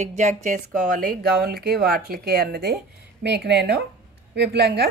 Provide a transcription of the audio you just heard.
Zigzag చేసుకోవాలి గౌన్లకి వాటికి అన్నది మీకు నేను విపులంగా.